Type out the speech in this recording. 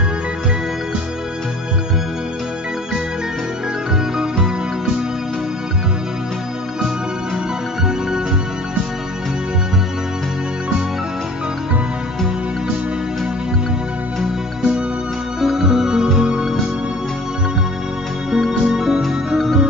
(no speech)